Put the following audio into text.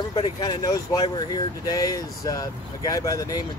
Everybody kind of knows why we're here today is a guy by the name of